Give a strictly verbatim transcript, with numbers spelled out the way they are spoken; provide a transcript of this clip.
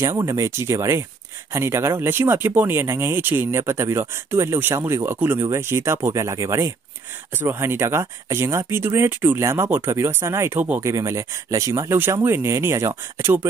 ရန်ကိုနာမည်ကြီးခဲ့ပါတယ်။ဟန်နီတာကတော့လက်ရှိမှာဖြစ်ပေါ်နေတဲ့နိုင်ငံရေးအခြေအနေနဲ့ပတ်သက်ပြီးတော့သူ့ရဲ့လှုပ်ရှားမှုတွေကိုအခုလိုမျိုးပဲရေးသားဖော်ပြလာခဲ့ပါတယ်။အဆိုတော်ဟန်နီတာကအရင်ကပြည်သူတွေနဲ့တူတူလမ်းမပေါ်ထွက်ပြီးတော့ဆန္ဒတွေထုတ်ဖော်ခဲ့ပေမဲ့လည်းလက်ရှိမှာလှုပ်ရှားမှုတွေနည်းနေရကြောင်းအချို့